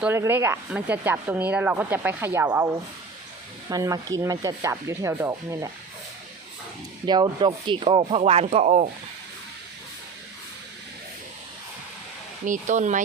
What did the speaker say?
ตัวเล็กๆอ่ะ มันจะจับตรงนี้แล้วเราก็จะไปเขย่าเอา มันมากินมันจะจับอยู่แถวดอกนี่แหละ เดี๋ยวดอกจิกออกผักหวานก็ออก มีต้นไม้